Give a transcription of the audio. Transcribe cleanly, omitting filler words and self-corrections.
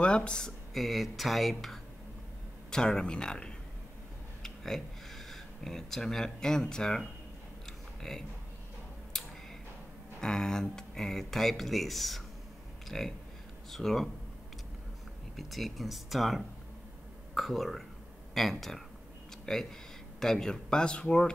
Apps, type terminal. Okay, terminal, enter. Okay, and type this. Okay, sudo apt install curl, enter. Okay, type your password.